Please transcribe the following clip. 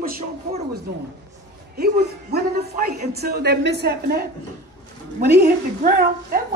What Shawn Porter was doing. He was winning the fight until that mishap happened. When he hit the ground, that